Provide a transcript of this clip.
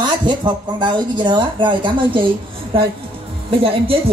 Thuyết phục còn đợi cái gì nữa. Rồi cảm ơn chị. Rồi bây giờ em giới thiệu.